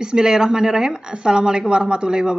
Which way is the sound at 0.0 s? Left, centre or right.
Centre.